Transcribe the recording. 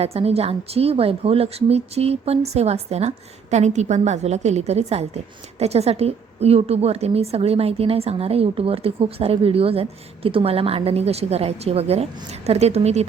आणि ज्यांची वैभवलक्ष्मीची पण सेवा असते ना, त्यांनी ती पण बाजूला केली तरी चालते. त्याच्यासाठी यूट्यूबवरती मी सगळी माहिती नाही सांगणार आहे, यूट्यूबवरती खूप सारे व्हिडिओज आहेत की तुम्हाला मांडणी कशी करायची वगैरे, तर ते तुम्ही तिथे.